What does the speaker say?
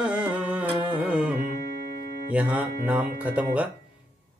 यहाँ नाम खत्म होगा।